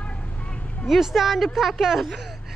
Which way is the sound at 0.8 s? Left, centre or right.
Centre.